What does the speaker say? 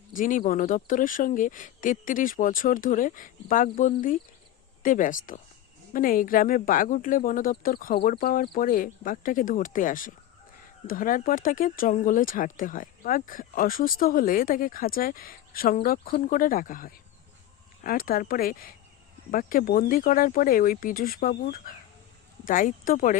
যিনি বন দপ্তরের সঙ্গে 33 বছর ধরে বাঘবন্দিতে ব্যস্ত। মানে এই গ্রামে বাঘ উঠলে বন দপ্তর খবর পাওয়ার পরে বাঘটাকে ধরতে আসে, ধরার পর তাকে জঙ্গলে ছাড়তে হয়। বাঘ অসুস্থ হলে তাকে খাঁচায় সংরক্ষণ করে রাখা হয়। আর তারপরে বাঘকে বন্দি করার পরে ওই পীযূষবাবুর দায়িত্ব পড়ে।